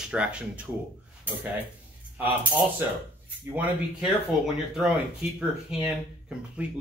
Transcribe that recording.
Extraction tool, okay? Also, you want to be careful when you're throwing. Keep your hand completely